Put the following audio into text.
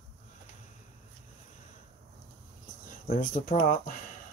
There's the prop.